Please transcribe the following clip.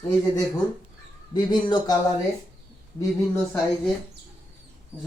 এই যে দেখুন, বিভিন্ন কালারে বিভিন্ন সাইজের।